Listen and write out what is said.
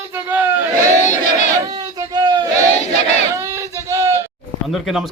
అందరికీ నమస్కారం.